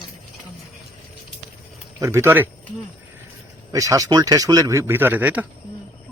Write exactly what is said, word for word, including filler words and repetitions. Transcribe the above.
ওর ভিতরে, ওই শ্বাসমূল ঠেসমূলের ভি- ভিতরে, তাই তো? হুম।